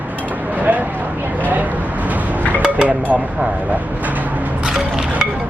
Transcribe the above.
เตรียมพร้อมขายแล้ว